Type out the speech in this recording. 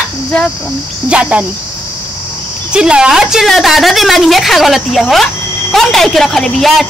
जाता नहीं। चिल्ला चिल्ला त आधा दिमाग ये खा गलतिया हो। कौन टाइप के रखले बिया?